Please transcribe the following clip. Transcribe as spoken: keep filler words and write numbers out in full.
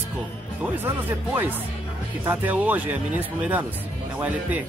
Dois anos depois, que está até hoje, é Meninos Pomeranos, é um L P.